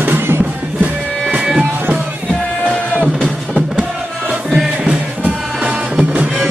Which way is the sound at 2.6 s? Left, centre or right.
Centre.